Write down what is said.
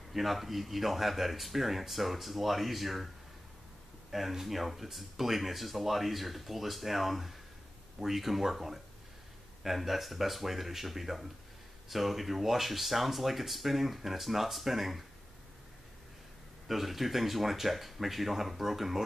You don't have that experience, so it's a lot easier. And you know, believe me, it's just a lot easier to pull this down where you can work on it. And that's the best way that it should be done. So if your washer sounds like it's spinning and it's not spinning, those are the two things you want to check. Make sure you don't have a broken motor.